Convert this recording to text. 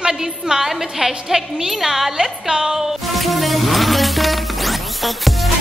Mal diesmal mit Hashtag Mina. Let's go!